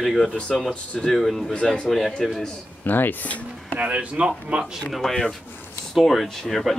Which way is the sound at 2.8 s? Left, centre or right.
Left.